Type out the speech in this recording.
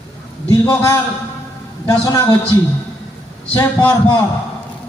Dirghokal desona gocche, se por por.